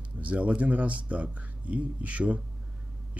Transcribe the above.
Взял один раз, так, и еще.